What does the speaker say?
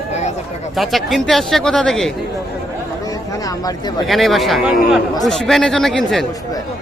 চাচা কিনতে আসছে কোথা থেকে? এখানে বাসা। পুষবেন এজন্য কিনছেন?